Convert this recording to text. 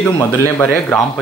ಇದು ಮೊದಲನೇ ಬಾರಿ ಗ್ರಾಮ.